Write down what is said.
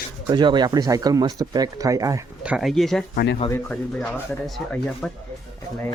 તો જો ભાઈ, આપણી સાયકલ મસ્ત પેક થઈ ગઈ છે અને હવે ખજૂરભાઈ આવા કરે છે અહીંયા પર, એટલે.